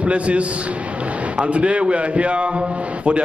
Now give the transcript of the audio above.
Places, and today we are here for the